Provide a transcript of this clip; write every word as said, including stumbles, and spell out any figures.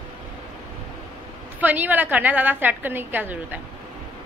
Funny वाला करना है, ज़्यादा सेट करने की क्या ज़रूरत है।